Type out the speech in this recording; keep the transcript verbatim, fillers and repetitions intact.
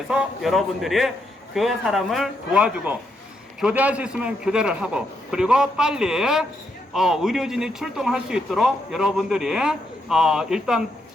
여러분들이 그 사람을 도와주고 교대할 수 있으면 교대를 하고 그리고 빨리 어, 의료진이 출동할 수 있도록 여러분들이 어, 일단.